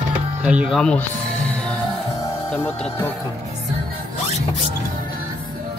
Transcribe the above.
Ya llegamos. Está en otra troca.